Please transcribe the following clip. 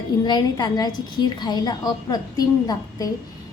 इंद्रायणी तांदळाची खीर खायला अप्रतिम लागते.